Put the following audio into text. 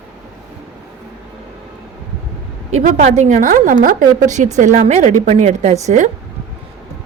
இப்போ பார்த்தீங்கன்னா நம்ம பேப்பர் ஷீட்ஸ் எல்லாமே ரெடி பண்ணி எடுத்தாச்சு.